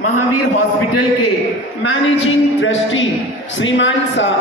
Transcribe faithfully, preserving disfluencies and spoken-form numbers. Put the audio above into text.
Mahavir hospital के managing trustee श्रीमान सा।